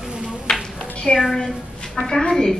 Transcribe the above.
Karen, I got it.